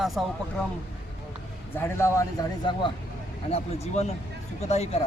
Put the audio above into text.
असा उपक्रम, झाडे लावा आणि झाडे जगवा आणि आपलं जीवन सुखदायी करा.